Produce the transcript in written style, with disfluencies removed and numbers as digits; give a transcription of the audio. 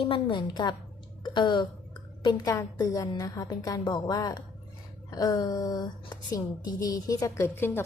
มันเหมือนกับ เป็นการเตือนนะคะ เป็นการบอกว่า สิ่งดีๆ ที่จะเกิดขึ้นกับ